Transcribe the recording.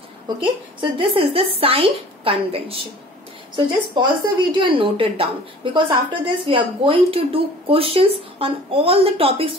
Okay, so this is the sign convention. So just pause the video and note it down, because after this we are going to do questions on all the topics.